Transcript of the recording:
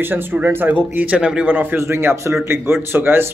Students, I hope each and every one of you is doing absolutely good. So guys,